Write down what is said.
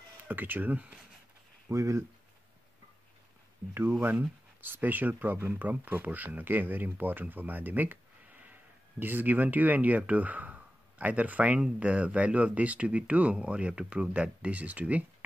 Okay children, we will do one special problem from proportion. Okay, very important for Madhyamik. This is given to you and you have to either find the value of this to be 2 or you have to prove that this is to be